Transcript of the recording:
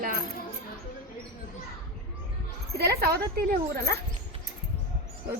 ಇದೆಲ್ಲ ಸವದತ್ತಿನೇ ಊರಲ್ಲ.